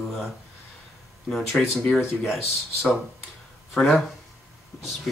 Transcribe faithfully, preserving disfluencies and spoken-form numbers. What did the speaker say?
uh, you know, trade some beer with you guys. So for now, this is